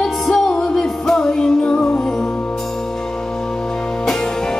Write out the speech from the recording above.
It's over before you know it.